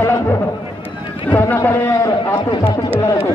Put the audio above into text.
सहना पड़े और आपके साथी खिलाड़ियों को।